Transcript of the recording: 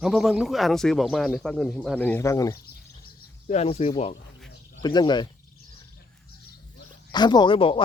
เอามาเบิ่งนุกอ่านหนังสือบอกมาเนี่ยฟังกันนี่อ่านอันนี้ฟังกันนี่ คืออ่านหนังสือบอก เป็นจังได อ่านบอกไอ้บอก